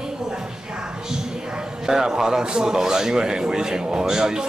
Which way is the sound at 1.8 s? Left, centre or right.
Centre.